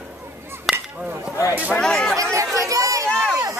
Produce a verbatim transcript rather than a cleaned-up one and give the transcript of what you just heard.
All right, run, run, run.